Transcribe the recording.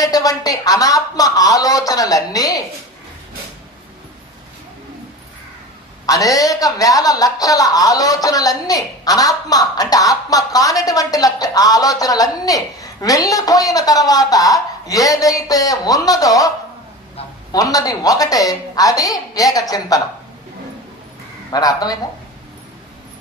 అటువంటి అనాత్మ ఆలోచనలన్నీ, అనేక వేల లక్షల ఆలోచనలన్నీ, అనాత్మ అంటే ఆత్మ కానటువంటి ఆలోచనలన్నీ వెళ్ళిపోయిన తర్వాత ఏదైతే ఉన్నదో ఉన్నది ఒకటే, అది ఏకచింతన. మన అర్థమైందా?